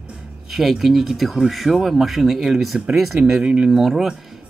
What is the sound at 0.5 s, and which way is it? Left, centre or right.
Speech, centre.